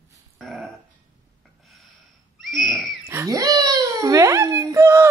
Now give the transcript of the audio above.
Yeah! Very good.